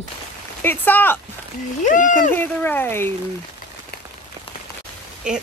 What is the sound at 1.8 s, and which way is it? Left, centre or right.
Speech, left.